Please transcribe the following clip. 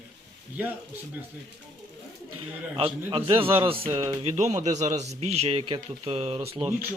Я особисто як А де зараз відомо, де зараз збіжжя, яке тут росло? Нічого.